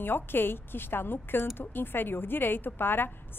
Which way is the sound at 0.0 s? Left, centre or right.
Left.